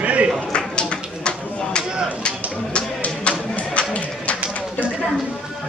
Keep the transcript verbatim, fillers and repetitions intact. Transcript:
ろくばん。